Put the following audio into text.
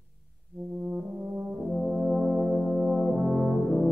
(no speech)